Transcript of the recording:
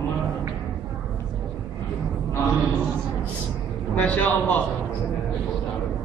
ما شاء الله.